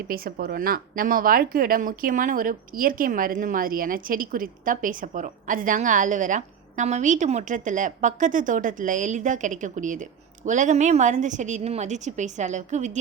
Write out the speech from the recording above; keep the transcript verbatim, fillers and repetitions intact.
பேச போகிறோன்னா, நம்ம வாழ்க்கையோட முக்கியமான ஒரு இயற்கை மருந்து மாதிரியான செடி குறித்து தான் பேச போகிறோம். அதுதாங்க ஆலோவேரா. நம்ம வீட்டு முற்றத்தில், பக்கத்து தோட்டத்தில் எளிதாக கிடைக்கக்கூடியது. உலகமே மருந்து செடின்னு மதித்து பேசுகிற அளவுக்கு வித்தியா.